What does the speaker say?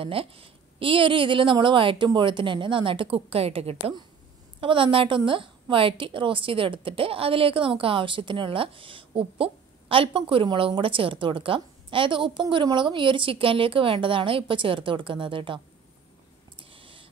തന്നെ ഈ ഒരു രീതിയിൽ നമ്മൾ വഴറ്റുമ്പോഴത്തേന് തന്നെ നന്നായിട്ട് കുക്കായിട്ട് കിട്ടും. അപ്പോൾ നന്നായിട്ടൊന്ന് വഴറ്റി റോസ്റ്റ് ചെയ്തെടുത്തിട്ട് അതിലേക്ക് നമുക്ക് ആവശ്യത്തിനുള്ള ഉപ്പും അല്പം കുരുമുളകും കൂടെ ചേർത്ത് കൊടുക്കാം. അതായത് ഉപ്പും കുരുമുളകും ഈ ഒരു ചിക്കനിലേക്ക് വേണ്ടതാണ് ഇപ്പോൾ ചേർത്ത് കൊടുക്കുന്നത് കേട്ടോ.